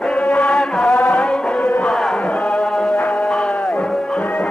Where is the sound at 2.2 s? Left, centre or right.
Left.